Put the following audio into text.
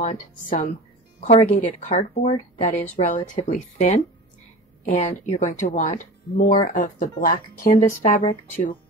Want some corrugated cardboard that is relatively thin, and you're going to want more of the black canvas fabric to